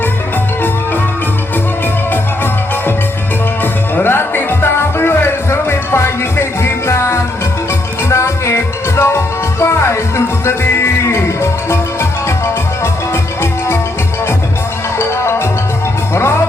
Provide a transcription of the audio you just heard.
และติดตามไปด้วยศิลปินฝ่ายหญิงในทีมงาน นางเอกน้องฝ้ายดุษฎี พร้อม